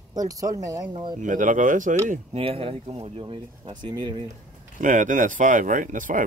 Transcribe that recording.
El sol me da y no. Mete la cabeza ahí. Mira, hacer así como yo, mire. Así, mire, mire. Man, I think that's 5, right? That's 5,